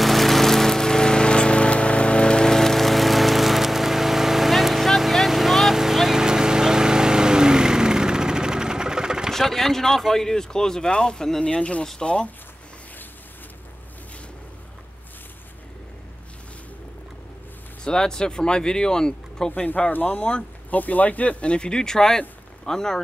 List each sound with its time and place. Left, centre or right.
0.0 s a sound: centre
5.8 s vehicle: centre
9.3 s speech: centre; by 12.3 s left
17.8 s speech: centre
19.9 s speech: left; by 23.0 s centre